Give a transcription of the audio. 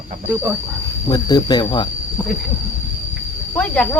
ครับ มืดตึ๊บเลยพ่อ โอ้ยอยาก